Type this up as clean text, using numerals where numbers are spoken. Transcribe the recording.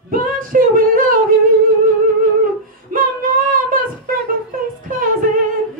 But she will love you, my mama's freckle-faced cousin.